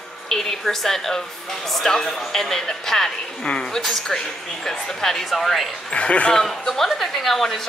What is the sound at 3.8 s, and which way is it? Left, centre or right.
A woman's voice, centre.